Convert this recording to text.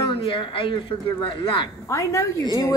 I used to give a lot. I know you do.